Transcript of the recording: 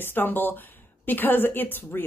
Stumble because it's real.